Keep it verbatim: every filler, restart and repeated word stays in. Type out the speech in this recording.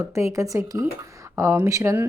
फक्त एकच आहे की मिश्रण.